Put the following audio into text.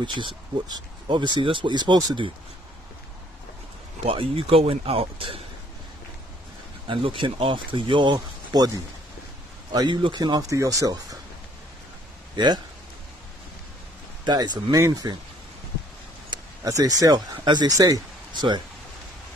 Which is what obviously that's what you're supposed to do. But are you going out and looking after your body? Are you looking after yourself? Yeah? That is the main thing. As they say, sorry.